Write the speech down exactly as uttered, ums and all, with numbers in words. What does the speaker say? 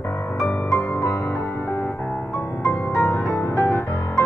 (no speech)